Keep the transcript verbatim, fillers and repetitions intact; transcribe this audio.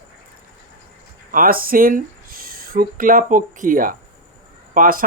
আশ্বিন শুক্লাপক্ষিয়া। পাষাণ।